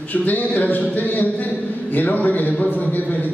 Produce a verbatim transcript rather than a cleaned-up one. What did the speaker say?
Subteniente era el subteniente y el hombre que después fue jefe del